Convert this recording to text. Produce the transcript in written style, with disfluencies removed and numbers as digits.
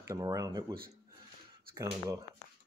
Them around. It's kind of a